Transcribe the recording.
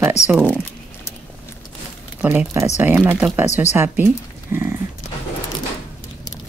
Bakso. Boleh bakso ayam atau bakso sapi. Nah.